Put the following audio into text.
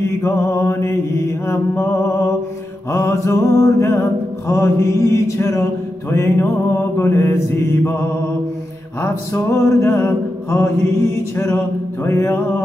بیگانه ای اما آزردم خواهی چرا تو ای نوگل زیبا، افسردم خواهی چرا تو ای.